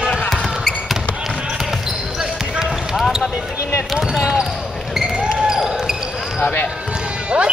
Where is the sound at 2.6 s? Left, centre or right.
Centre.